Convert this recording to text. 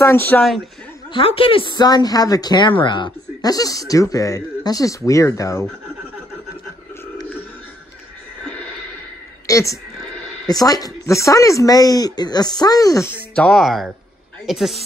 Sunshine. How can a sun have a camera? That's just stupid. That's just weird, though. It's like the sun is made. The sun is a star. It's a